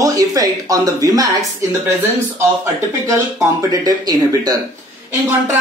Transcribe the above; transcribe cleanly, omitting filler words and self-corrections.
Effect on the Vmax in the presence of a typical competitive inhibitor. In contrast,